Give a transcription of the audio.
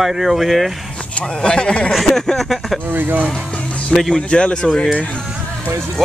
Fighter over here. Where are we going? Making me jealous over here.